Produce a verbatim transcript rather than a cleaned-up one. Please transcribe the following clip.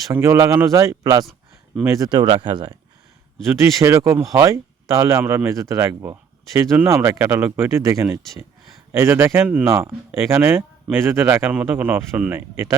সঙ্গেও লাগানো যায়, প্লাস মেঝেতেও রাখা যায়। যদি সেরকম হয় তাহলে আমরা মেঝেতে রাখবো, সেই জন্য আমরা ক্যাটালগ বইটি দেখে নিচ্ছি। এই যে দেখেন, না, এখানে মেঝেতে রাখার মতো কোনো অপশন নেই। এটা।